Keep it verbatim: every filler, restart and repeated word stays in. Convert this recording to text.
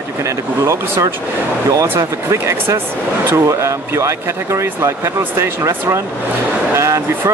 You can enter Google Local Search. You also have a quick access to um, P O I categories like petrol station, restaurant, and we